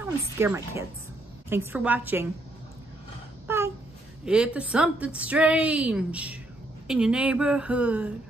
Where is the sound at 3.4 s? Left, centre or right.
Centre.